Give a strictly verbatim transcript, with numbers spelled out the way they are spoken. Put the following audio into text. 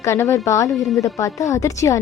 கணவர் பாலு இருந்ததை பார்த்து அதிர்ச்சி.